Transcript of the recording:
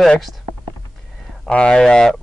Fixed, I